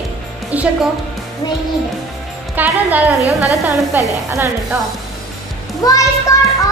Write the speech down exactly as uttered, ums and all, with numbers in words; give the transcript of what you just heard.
ഇഷക്കോ? നെയ്യില്. കാരണം എന്താണെന്ന് അറിയോ? നല്ല തണുപ്പല്ലേ, അതാണ് കേട്ടോ. Voice call.